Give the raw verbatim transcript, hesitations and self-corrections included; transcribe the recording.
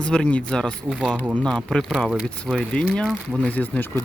Зверніть зараз увагу на приправи від "Своя лінія". Вони зі знижкою.